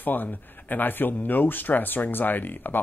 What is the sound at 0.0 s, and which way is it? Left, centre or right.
Speech, left.